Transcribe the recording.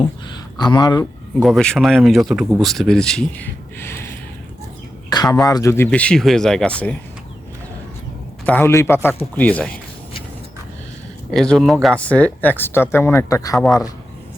আমার গবেষণায় আমি যতটুকু বুঝতে পেরেছি, খাবার যদি বেশি হয়ে যায় গাছে তাহলেই পাতা কুকড়িয়ে যায়। এজন্য গাছে এক্সট্রা তেমন একটা খাবার